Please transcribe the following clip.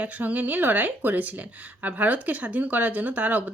একসঙ্গে নিয়ে লড়াই করেছিলেন। আর ভারতকে স্বাধীন করার জন্য তার অবদান।